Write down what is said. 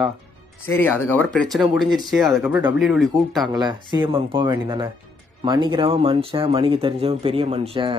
சரி, அதுக்கப்புறம் பிரச்சனை முடிஞ்சிருச்சு. அதுக்கப்புறம் WWE கூப்பிட்டாங்களே, சிஎம் அங்கே போக வேண்டியதானே. மன்னிக்கிறவன் மனுஷன், மன்னிக்க தெரிஞ்சவன் பெரிய மனுஷன்.